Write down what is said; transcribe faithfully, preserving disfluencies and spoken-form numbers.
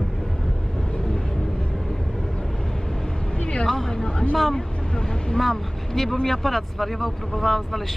O, mam, mam. Nie, bo mi aparat zwariował, próbowałam znaleźć.